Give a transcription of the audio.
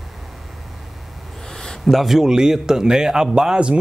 Da Violeta, né? A base.